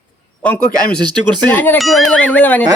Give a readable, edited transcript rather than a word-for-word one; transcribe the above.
অঙ্ক কি আমি সৃষ্টি করছি? আইনারা কিভাবে মিলাবেন মিলাবেন।